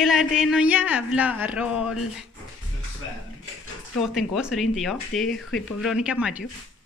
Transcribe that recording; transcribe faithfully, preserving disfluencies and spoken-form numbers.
Spelar det någon jävla roll? Låten går så det är inte jag. Det är skydd på Veronica Maggio.